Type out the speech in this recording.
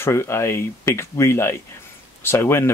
through a big relay. So when the